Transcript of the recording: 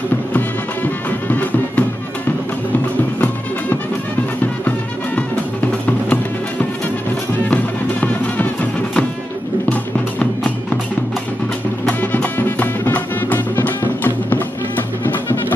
(no speech)